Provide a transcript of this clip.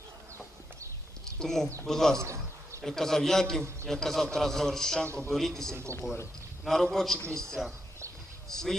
Тому, будь ласка, як казав Яків, як казав Тарас Григорович Шевченко, борітеся і поборете. На робочих місцях. Свої.